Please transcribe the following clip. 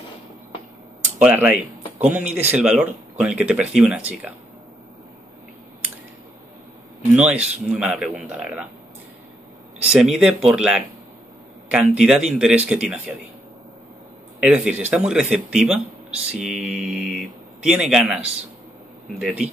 Hola Ray, ¿cómo mides el valor con el que te percibe una chica? No es muy mala pregunta, la verdad. Se mide por la cantidad de interés que tiene hacia ti. Es decir, si está muy receptiva, si tiene ganas de ti,